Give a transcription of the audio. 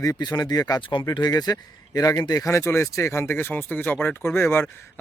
পিছনের দিকে কাজ কমপ্লিট হয়ে গেছে। এরা কিন্তু এখানে চলে এসছে, এখান থেকে সমস্ত কিছু অপারেট করবে। এবার।